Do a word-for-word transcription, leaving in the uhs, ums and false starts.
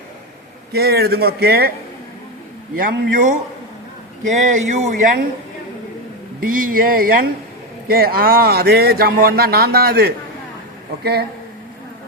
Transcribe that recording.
K எழுதுங்க. K M U K U N D A N K. ஆ, அதே ஜாம்பவான் தான், நான் தான் அது. ஓகே.